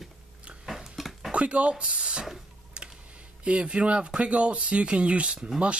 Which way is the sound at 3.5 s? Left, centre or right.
Right.